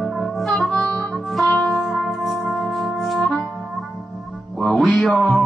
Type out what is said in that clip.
Well, we all.